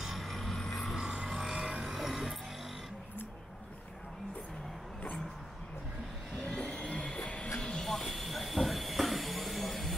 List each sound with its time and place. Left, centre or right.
0.0 s a sound: centre
0.9 s music: centre
6.4 s music: centre
7.6 s train: centre